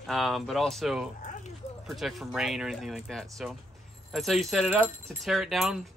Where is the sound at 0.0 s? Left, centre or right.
Centre.